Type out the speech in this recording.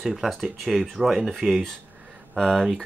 Two plastic tubes right in the fuse. You